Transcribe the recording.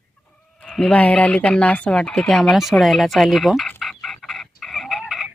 मी बाहेर आली, त्यांना असं वाटते की आम्हाला सोडायला चाली बुवा.